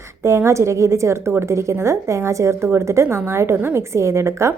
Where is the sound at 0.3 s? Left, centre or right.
Right.